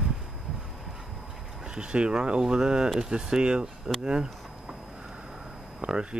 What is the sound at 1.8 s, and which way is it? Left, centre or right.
Speech, centre.